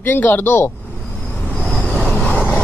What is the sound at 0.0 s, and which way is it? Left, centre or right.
Speech, left.